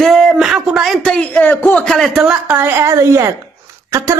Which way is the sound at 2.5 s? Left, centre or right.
Right.